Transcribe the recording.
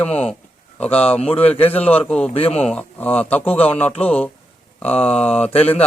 ఒక 3000 కేజీల వరకు బియ్యము తక్కువగా ఉన్నట్లు తేలింది.